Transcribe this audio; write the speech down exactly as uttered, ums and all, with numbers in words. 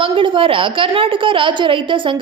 ಮಂಗಳವಾರ ಕರ್ನಾಟಕ ರಾಜ್ಯ ರೈತ ಸಂಘ.